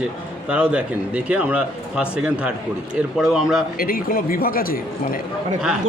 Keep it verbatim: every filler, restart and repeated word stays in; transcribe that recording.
তারাও দেখেন, দেখে আমরা first, second, third করি। এরপরেও আমরা এটা কি কোনো বিভাগ আছে মানে? হ্যাঁ।